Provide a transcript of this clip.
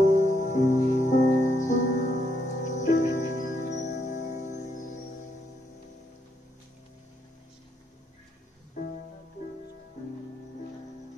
(no speech)